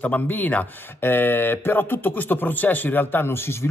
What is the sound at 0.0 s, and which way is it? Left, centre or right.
A man's voice, left.